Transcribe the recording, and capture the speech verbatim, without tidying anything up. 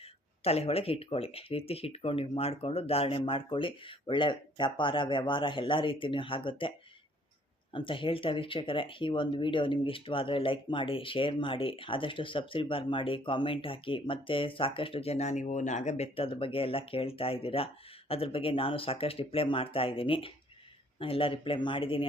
ತಲೆ ಒಳಗೆ ಇಟ್ಕೊಳ್ಳಿ. ಈ ರೀತಿ ಇಟ್ಕೊಂಡು ನೀವು ಮಾಡಿಕೊಂಡು ಧಾರಣೆ ಮಾಡ್ಕೊಳ್ಳಿ. ಒಳ್ಳೆ ವ್ಯಾಪಾರ ವ್ಯವಹಾರ ಎಲ್ಲ ರೀತಿಯೂ ಆಗುತ್ತೆ ಅಂತ ಹೇಳ್ತಾ ವೀಕ್ಷಕರೇ, ಈ ಒಂದು ವಿಡಿಯೋ ನಿಮ್ಗೆ ಇಷ್ಟವಾದರೆ ಲೈಕ್ ಮಾಡಿ, ಶೇರ್ ಮಾಡಿ, ಆದಷ್ಟು ಸಬ್ಸ್ಕ್ರೈಬರ್ ಮಾಡಿ, ಕಾಮೆಂಟ್ ಹಾಕಿ. ಮತ್ತು ಸಾಕಷ್ಟು ಜನ ನೀವು ನಾಗಬೆತ್ತದ ಬಗ್ಗೆ ಎಲ್ಲ ಕೇಳ್ತಾ ಇದ್ದೀರಾ, ಅದ್ರ ಬಗ್ಗೆ ನಾನು ಸಾಕಷ್ಟು ರಿಪ್ಲೈ ಮಾಡ್ತಾಯಿದ್ದೀನಿ, ಎಲ್ಲ ರಿಪ್ಲೈ ಮಾಡಿದ್ದೀನಿ.